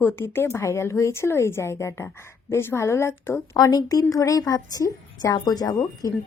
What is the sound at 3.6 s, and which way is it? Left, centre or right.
A woman's voice, left.